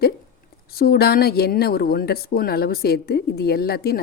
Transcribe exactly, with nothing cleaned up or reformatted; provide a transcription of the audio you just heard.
சூடான எண்ணெய் ஒரு ஒன்றரை ஸ்பூன் அளவு சேர்த்து இது எல்லாத்தையும்.